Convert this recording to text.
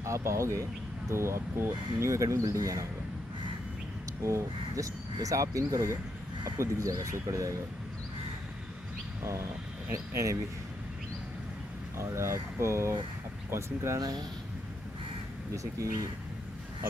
आप आओगे तो आपको new academic building जाना होगा। वो जस्ट जैसा आप इन करोगे आपको दिख जाएगा, शो कर जाएगा NAB। और आपको काउंसलिंग कराना है, जैसे कि।